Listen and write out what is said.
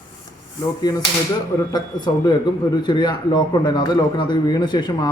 Lock ചെയ്യുന്ന സമയത്ത് ഒരു ടക്ക് സൗണ്ട് കേൾക്കും. ഒരു ചെറിയ ലോക്ക് ഉണ്ട് അതിനകത്ത്. ലോക്കിനകത്തേക്ക് വീണ ശേഷം.